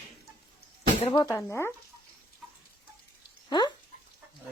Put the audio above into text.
నిద్రపోతుందా?